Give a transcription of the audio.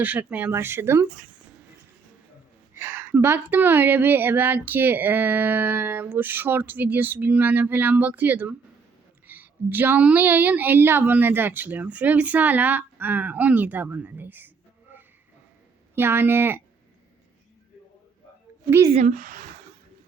Çekmeye başladım. Baktım öyle bir belki bu short videosu bilmem ne falan bakıyordum. Canlı yayın 50 abonede açılıyormuş. Ve biz hala 17 abonedeyiz. Yani bizim.